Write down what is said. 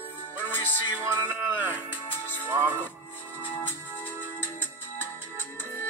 When we see one another, just walk.